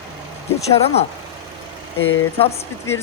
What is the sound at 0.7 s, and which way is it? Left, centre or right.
Speech, centre.